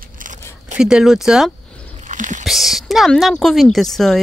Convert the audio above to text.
Fideluță. N-am cuvinte să